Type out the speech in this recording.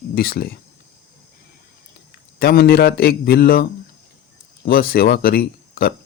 दिसले. त्या मंदिरात एक भिल्ल व सेवाकरी.